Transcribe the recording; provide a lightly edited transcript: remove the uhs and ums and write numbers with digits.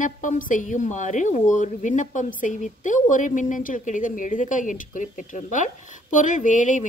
விண்ணப்பம் செய்யுமாறு ஒரு விண்ணப்பம் செய்வித்து ஒரு மின்னஞ்சல் கடிதம் எழுதுக என்று குறிப்பிட்டிருந்தால் பொருள் வேலை.